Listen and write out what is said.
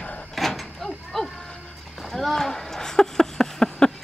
Oh, oh. Hello.